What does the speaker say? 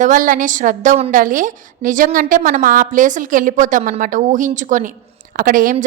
చదవాలనే శ్రద్ధ ఉండాలి. నిజంగా అంటే మనం ఆ ప్లేసులకి వెళ్ళిపోతాం అనమాట ఊహించుకొని అక్కడ ఏం.